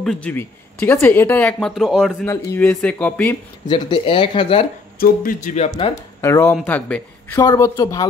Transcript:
GB, ঠিক আছে? এটাই একমাত্র original USA copy, যেটাতে 1024 জিবি আপনার রম থাকবে। সর্বোচ্চ ভালো।